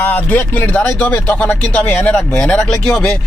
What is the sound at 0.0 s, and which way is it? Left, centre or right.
Speech, left.